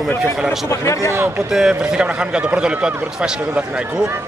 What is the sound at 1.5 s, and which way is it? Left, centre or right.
A man's voice, centre.